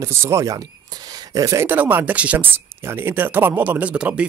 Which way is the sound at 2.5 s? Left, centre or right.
Right.